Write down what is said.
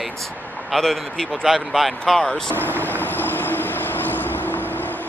Other than the people driving by in cars.